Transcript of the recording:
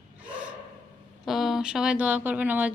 তো সবাই দোয়া করবেন আমার।